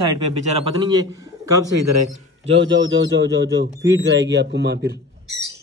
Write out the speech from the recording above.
Side पे बेचारा, पता नहीं ये कब से इधर है। जाओ जाओ जाओ जाओ जाओ जाओ, फीड कराएगी आपको माँ फिर।